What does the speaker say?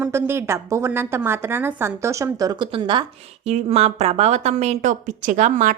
ఉంటుంది? డబ్బు ఉన్నంత మాత్రాన సంతోషం దొరుకుతుందా? ఇవి మా ప్రభావతమ్మ ఏంటో పిచ్చిగా.